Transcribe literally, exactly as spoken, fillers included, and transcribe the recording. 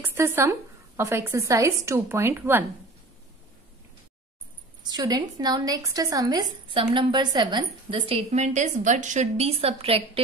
Sixth sum of exercise two point one. Students, now next sum is sum number seven. The statement is what should be subtracted.